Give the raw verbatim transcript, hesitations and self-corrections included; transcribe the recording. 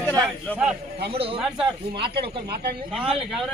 తమ్ముడు, నువ్వు మాట్లాడు, ఒకరు మాట్లాడి. మిమ్మల్ని గౌరవ.